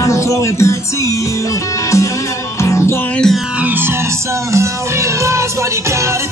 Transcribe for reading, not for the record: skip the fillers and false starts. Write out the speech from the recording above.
Throw it back to you. By now, you should have somehow realized what you gotta.